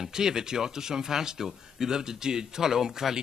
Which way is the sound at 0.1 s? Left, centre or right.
Right.